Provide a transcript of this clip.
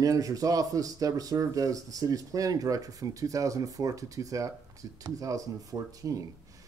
Manager's office, Deborah served as the city's planning director from 2004 to 2014.